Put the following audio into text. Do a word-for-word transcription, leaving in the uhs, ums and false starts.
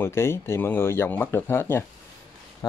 mười ki lô gam thì mọi người dòng bắt được hết nha.